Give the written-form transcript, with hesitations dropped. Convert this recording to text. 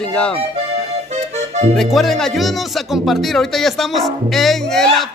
Chingado. Recuerden, ayúdenos a compartir. Ahorita ya estamos en el